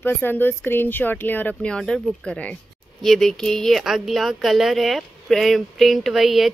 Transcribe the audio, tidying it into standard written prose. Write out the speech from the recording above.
पसंद हो स्क्रीनशॉट लें और अपने ऑर्डर बुक कराएं। ये देखिए, ये अगला कलर है, प्रिंट वही है।